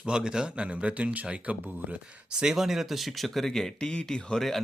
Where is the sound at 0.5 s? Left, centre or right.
Right.